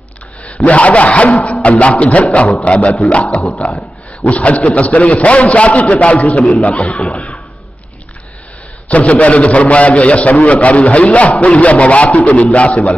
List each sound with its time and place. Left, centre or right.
0.7 s a man's voice: left
3.3 s speech: centre
4.3 s a man's voice: left
8.8 s a man's voice: left